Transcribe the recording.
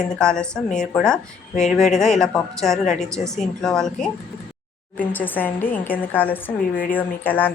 ఎందుకు ఆలస్యం, మీరు కూడా వేడివేడిగా ఇలా పప్పుచారు రెడీ చేసి ఇంట్లో వాళ్ళకి చూపించేసేయండి. ఇంకెందుకు ఆలస్యం, ఈ వీడియో మీకు ఎలా